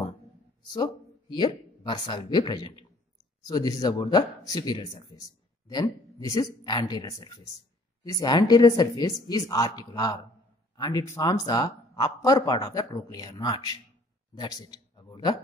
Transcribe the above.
So here bursa will be present. So this is about the superior surface. Then this is anterior surface. This anterior surface is articular and it forms the upper part of the trochlear notch. That's it about the